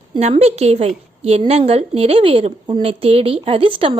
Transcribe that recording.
நம்பிக்கை வை, எண்ணங்கள் நிறைவேறும். உன்னை தேடி அதிர்ஷ்டம்.